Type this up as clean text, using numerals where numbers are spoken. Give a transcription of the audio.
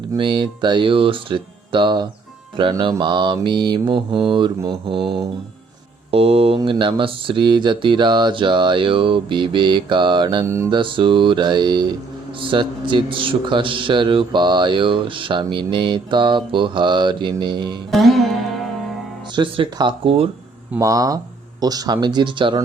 মে তয়ো শ্রিত্বা প্রণমামি মুহুর্মুহু। ওং নমঃ শ্রীযতিরাজায় বিবেকানন্দসূরয়ে সচ্চিৎসুখস্বরূপায় স্বামিনে তাপহারিণে। শ্রী শ্রী ঠাকুর, মা ও স্বামীজির চরণে।